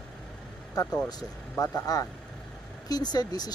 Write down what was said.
14, Bataan. 15,